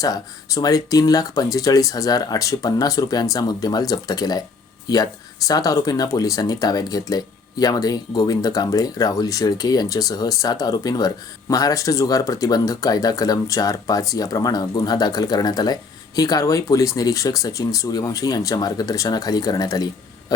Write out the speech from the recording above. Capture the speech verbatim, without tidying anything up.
सुमारे तीन लाख पंचेचाळीस हजार आठशे पन्नास रुपयांचा मुद्देमाल जप्त केलाय. यात सात आरोपींना पोलिसांनी ताब्यात घेतलंय. यामध्ये गोविंद कांबळे, राहुल शेळके यांच्यासह सात आरोपींवर महाराष्ट्र जुगार प्रतिबंधक कायदा कलम चार पाच याप्रमाणे गुन्हा दाखल करण्यात आलाय. ही कारवाई पोलीस निरीक्षक सचिन सूर्यवंशी यांच्या मार्गदर्शनाखाली करण्यात आली.